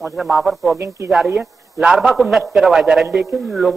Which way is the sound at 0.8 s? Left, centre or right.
Right.